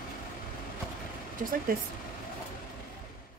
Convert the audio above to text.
Just like this.